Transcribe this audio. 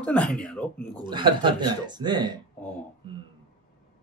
ってないねやろ、向こうで。払ってないですね。うん。うん。